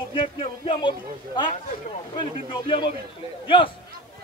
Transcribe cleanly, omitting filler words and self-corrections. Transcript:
Obiaa pia, obiaa mmɔ bi. Ah, pɛ ne bi, obiaa mmɔ bi. Yes.